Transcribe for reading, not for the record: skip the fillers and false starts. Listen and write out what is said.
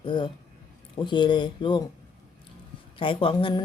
เออ โอเคเลยโล่ง ขายของเงิน